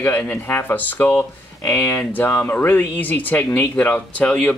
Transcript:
And then half a skull. And a really easy technique that I'll tell you.